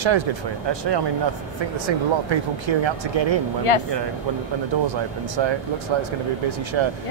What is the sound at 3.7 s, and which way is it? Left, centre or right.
Speech, left.